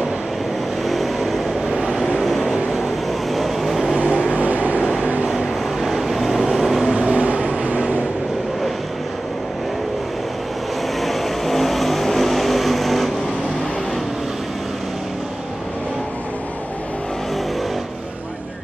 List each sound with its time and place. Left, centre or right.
0.8 s vehicle: centre
1.8 s vehicle: centre
2.2 s vehicle: centre
4.4 s vehicle: right
5.3 s vehicle: centre
7.1 s vehicle: right
11.0 s vehicle: centre